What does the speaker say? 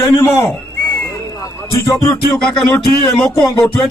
Anymore. Tich wabiro tiyo kaka notiye mokwongo.